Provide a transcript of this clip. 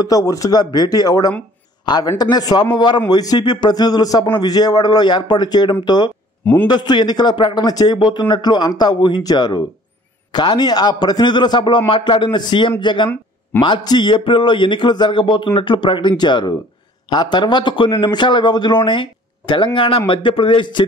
వరుసగా భేటీ అవడం, ఆ వెంటనే సోమవారం వైసీపీ ప్రతినిధుల సభను విజయవాడలో ఏర్పాటు చేయడంతో ముందస్తు ఎన్నికల ప్రకటన చేయబోతున్నట్లు అంతా ఊహించారు. కానీ ఆ ప్రతినిధుల సభలో మాట్లాడిన సీఎం జగన్ మార్చి ఏప్రిల్లో ఎన్నికలు జరగబోతున్నట్లు ప్రకటించారు. ఆ తర్వాత కొన్ని నిమిషాల వ్యవధిలోనే తెలంగాణ, మధ్యప్రదేశ్,